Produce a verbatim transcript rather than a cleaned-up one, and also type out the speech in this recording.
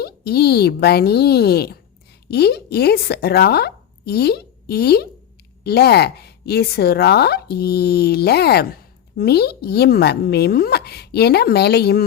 இ பனி. இ இஸ் ரா இ இ ல இஸ்ரா ஈல. மி இம் மிம், ஏன்னா மேலே இம்.